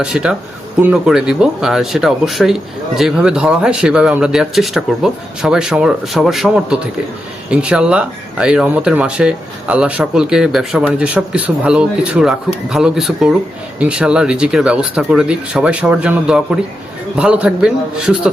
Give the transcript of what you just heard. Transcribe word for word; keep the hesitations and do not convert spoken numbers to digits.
সেটা পূর্ণ করে দিব। আর সেটা অবশ্যই যেভাবে ধরা হয় সেভাবে আমরা দেওয়ার চেষ্টা করব সবাই সবার সমর্থ থেকে ইনশাল্লাহ। এই রহমতের মাসে আল্লাহ সকলকে ব্যবসা বাণিজ্য সব কিছু ভালো কিছু রাখুক, ভালো কিছু করুক ইনশাল্লাহ, রিজিকের ব্যবস্থা করে দিক। সবাই সবার জন্য দোয়া করি। ভালো থাকবেন, সুস্থ।